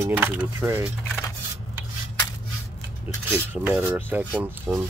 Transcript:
Into the tray. Just takes a matter of seconds and